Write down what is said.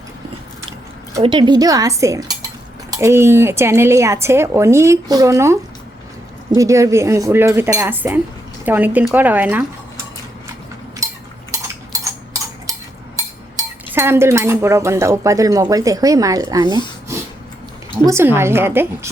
ওইটার ভিডিও আছে, এই চ্যানেলেই আছে, অনেক পুরনো ভিডিওগুলোর ভিতরে আছে। তো অনেকদিন করা হয় না। 사람들 많이 물어본다. 오빠들 먹을 때 왜 말 안 해? 무슨 말 해야 돼?